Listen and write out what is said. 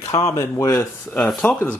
Common with Tolkien's